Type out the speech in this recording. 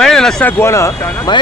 Mayele na sac wana.